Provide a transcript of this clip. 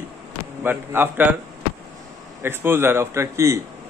But after exposure, after কি?